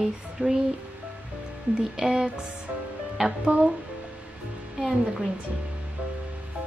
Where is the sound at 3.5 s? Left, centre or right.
Right.